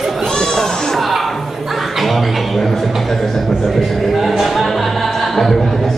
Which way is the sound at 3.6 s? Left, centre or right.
Centre.